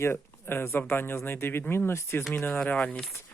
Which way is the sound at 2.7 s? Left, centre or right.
Centre.